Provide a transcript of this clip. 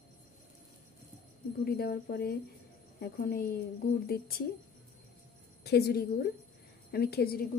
গুঁড়ি দেওয়ার পরে এখন এই গুড় দিচ্ছি, খেজুরি গুড়। আমি খেজুরি গুড়।